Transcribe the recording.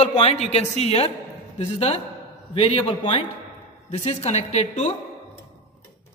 Point you can see here, this is the variable point. This is connected to